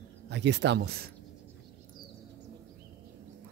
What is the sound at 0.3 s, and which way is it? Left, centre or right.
Speech, right.